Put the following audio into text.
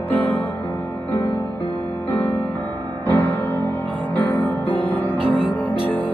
Bow. A newborn king to